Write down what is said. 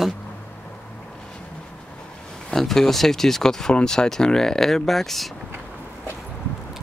And for your safety, it's got front side and rear airbags.